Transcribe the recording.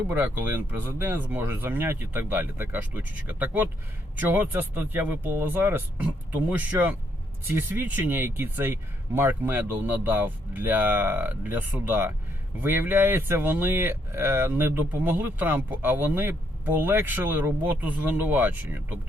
Вибори, а коли він президент, зможуть зам'яти і так далі. Така штучечка. Так от, чого ця стаття виплила зараз? Тому що ці свідчення, які цей Марк Медоу надав для суда, виявляється, вони не допомогли Трампу, а вони полегшили роботу звинуваченню. Тобто